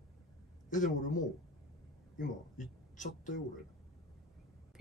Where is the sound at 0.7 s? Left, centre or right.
Left.